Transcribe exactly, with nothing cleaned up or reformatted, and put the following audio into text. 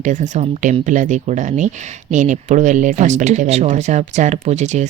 వెంకటేశ్వర స్వామి temple అది కూడా. నేను ఎప్పుడు వెళ్ళే టెంపుల్కి షోడశోపచార పూజ.